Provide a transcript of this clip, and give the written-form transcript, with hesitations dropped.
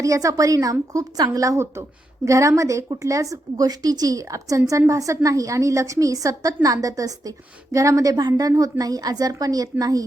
याचा परिणाम खूप चांगला होतो. घरामध्ये कुठल्याच गोष्टीची चणचण भासत नाही आणि लक्ष्मी सतत नांदत असते. घरामध्ये भांडण होत नाही, आजारपण येत नाही.